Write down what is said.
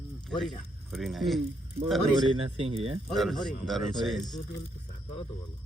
হরিণা। হরিণা। হরিণা চিংড়ি, হ্যাঁ? দারুণ সাইজ।